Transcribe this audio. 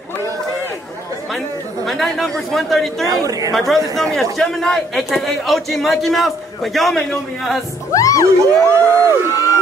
My night number is 133. My brothers know me as Gemini, aka OG Mikey Mouse, but y'all may know me as.